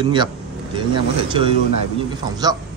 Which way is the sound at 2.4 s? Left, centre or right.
Centre.